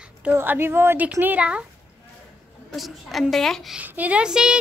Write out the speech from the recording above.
तो अभी वो दिख नहीं रहा, उस अंदर है। इधर से।